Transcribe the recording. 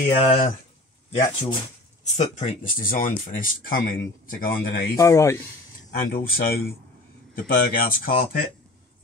The actual footprint that's designed for this coming to go underneath. All right. And also the Berghaus carpet.